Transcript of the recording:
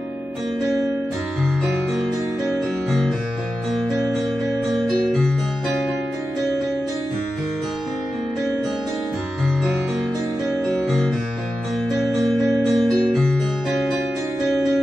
(no speech)